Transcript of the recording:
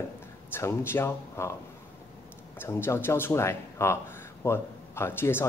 成交啊，成交交出来啊，或介绍。